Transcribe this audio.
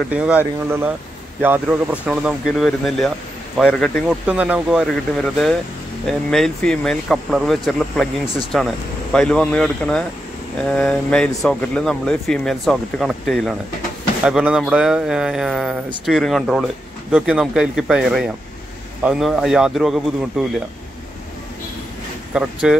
കട്ടിങ്ങോ കാര്യങ്ങളിലുള്ള യാതൊരു വക പ്രശ്നങ്ങളും നമുക്കിതിൽ വരുന്നില്ല. വയർ കട്ടിങ് ഒട്ടും തന്നെ നമുക്ക് വയർ കട്ടിങ് വരുന്നത് male female coupler വെച്ചിട്ടുള്ള പ്ലഗിങ് സിസ്റ്റമാണ്. അപ്പോൾ അതിൽ വന്ന് കിടക്കണ മെയിൽ സോക്കറ്റിൽ നമ്മൾ female socket connect ചെയ്യലാണ്. അതുപോലെ നമ്മുടെ സ്റ്റിയറിംഗ് കൺട്രോള് ഇതൊക്കെ നമുക്ക് അതിലേക്ക് പെയർ ചെയ്യാം. അതൊന്നും യാതൊരു വക ബുദ്ധിമുട്ടുമില്ല. കറക്റ്റ്.